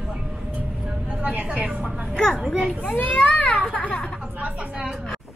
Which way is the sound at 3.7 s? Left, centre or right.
Left.